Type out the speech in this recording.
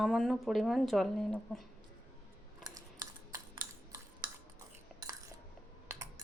সামান্য পরিমাণ জল নিয়ে নেব।